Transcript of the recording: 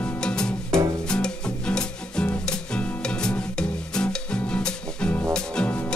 (no speech)